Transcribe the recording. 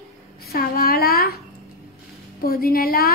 സവാള, പുതിനല.